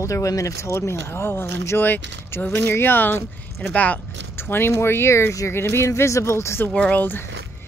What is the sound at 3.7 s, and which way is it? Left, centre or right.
Speech, left.